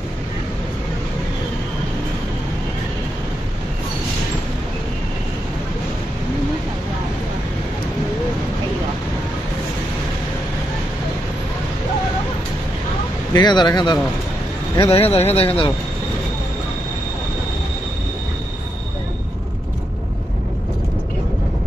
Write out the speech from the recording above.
এখানে দাঁড়াও, এখানে দাঁড়াও, এখানে দাঁড়াও, এখানে দাঁড়াও, এখানে দাঁড়াও, এখানে দাঁড়াও।